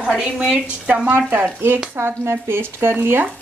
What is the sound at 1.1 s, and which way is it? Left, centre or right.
Speech, right.